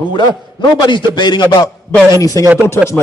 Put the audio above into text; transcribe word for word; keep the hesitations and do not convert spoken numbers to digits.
Buddha. Nobody's debating about, about anything else. Don't touch my